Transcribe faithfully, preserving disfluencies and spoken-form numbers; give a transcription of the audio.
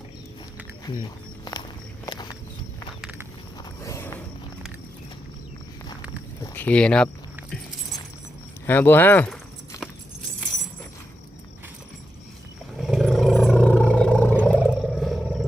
อืม โอเคนะครับ ฮะบัวฮะ